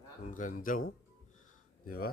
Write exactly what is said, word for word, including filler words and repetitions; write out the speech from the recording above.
Ang ganda oh. Di ba?